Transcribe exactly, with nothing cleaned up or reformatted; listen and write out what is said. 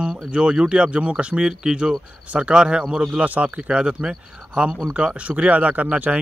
जो UT of Jammu Kashmir की जो सरकार है, उमर अब्दुल्ला साहब की क़यादत में, हम उनका शुक्रिया अदा करना चाहेंगे।